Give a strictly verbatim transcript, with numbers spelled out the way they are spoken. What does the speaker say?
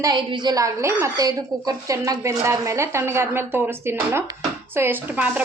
ಐದು ವಿಸಿಲ್ ಆಗಲಿ. ಮತ್ತು ಇದು ಕುಕ್ಕರ್ ಚೆನ್ನಾಗಿ ಬೆಂದಾದಮೇಲೆ, ತಣ್ಣಗಾದ್ಮೇಲೆ ತೋರಿಸ್ತೀನಿ ನಾನು. ಸೊ ಎಷ್ಟು ಮಾತ್ರ.